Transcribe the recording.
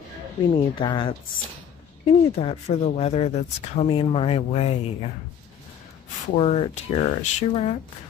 We need that. We need that for the weather that's coming my way. 4-tier shoe rack.